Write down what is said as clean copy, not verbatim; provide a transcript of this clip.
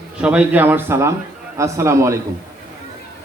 সবাইকে আমার সালাম, আসসালামু আলাইকুম।